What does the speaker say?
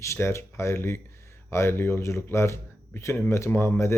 İşler, hayırlı hayırlı yolculuklar. Bütün ümmeti Muhammed'e.